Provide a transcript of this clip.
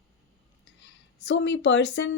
So me person.